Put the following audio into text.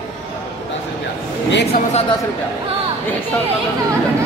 10 रुपया एक समोसा, 10 रुपया। एक समोसा।